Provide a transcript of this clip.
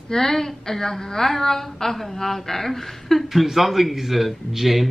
It sounds like you said James.